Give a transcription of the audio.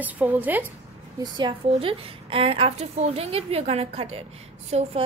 Just fold it. You see I folded, and after folding it we are gonna cut it. So first